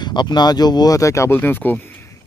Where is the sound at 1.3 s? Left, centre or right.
Left.